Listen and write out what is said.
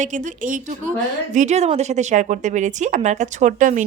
কিন্তু এইটুকু ভিডিও তোমাদের সাথে শেয়ার করতে পেরেছি। আমার একটা ছোট্ট।